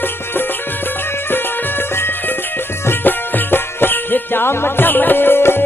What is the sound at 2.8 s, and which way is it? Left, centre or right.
Music, left.